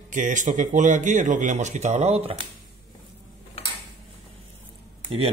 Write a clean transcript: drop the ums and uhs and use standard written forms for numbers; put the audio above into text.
Que esto que cuelga aquí es lo que le hemos quitado a la otra. Y bien.